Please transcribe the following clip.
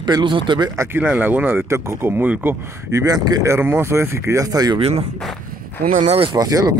Peluso TV, aquí en la laguna de Teococomulco. Y vean qué hermoso es y que ya está lloviendo. Una nave espacial.